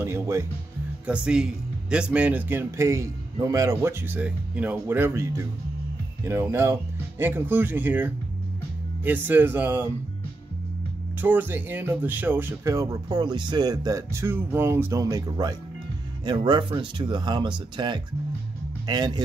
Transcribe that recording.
Away. Because see, this man is getting paid no matter what you say, you know, whatever you do, you know. Now, in conclusion here, it says, towards the end of the show, Chappelle reportedly said that two wrongs don't make a right in reference to the Hamas attacks and